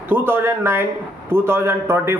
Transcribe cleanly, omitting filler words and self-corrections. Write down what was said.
2009 2020.